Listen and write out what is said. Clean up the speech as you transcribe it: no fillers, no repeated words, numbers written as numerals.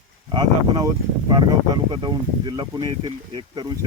आज आपण आहोत पारगाव, तालुका दौंड, जिल्हा पुणे येथील एक तरुण.